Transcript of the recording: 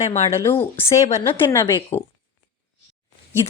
ಮಾಡಲು ಸೇಬನ್ನು ತಿನ್ನಬೇಕು.